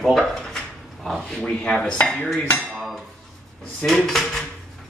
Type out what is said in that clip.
We have a series of sieves.